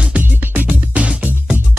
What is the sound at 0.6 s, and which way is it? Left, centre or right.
Music, right.